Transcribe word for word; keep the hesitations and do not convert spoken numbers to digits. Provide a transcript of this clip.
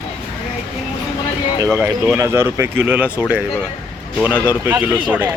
हे बघा, हे दोन हजार रुपये किलोला सोडे आहे. हे बघा, दोन हजार रुपये किलो सोडे.